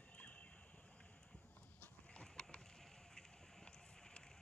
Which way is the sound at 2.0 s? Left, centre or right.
Centre.